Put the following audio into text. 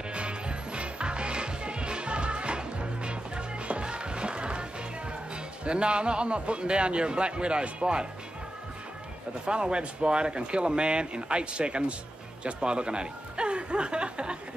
No, I'm not putting down your black widow spider. But the funnel web spider can kill a man in 8 seconds just by looking at him.